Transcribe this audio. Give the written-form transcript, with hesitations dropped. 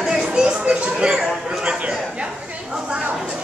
There's these people here. Put it right there. Yeah. Oh, wow.